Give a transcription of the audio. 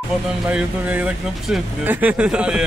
Potem na YouTubie i tak no przytnie.